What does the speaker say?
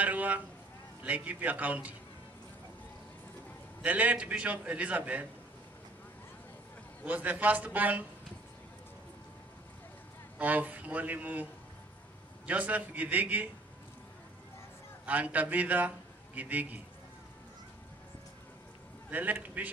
Nyandarua, Laikipia County. The late Bishop Elizabeth was the firstborn of Mwalimu Joseph Githigi and Tabitha Githigi. The late Bishop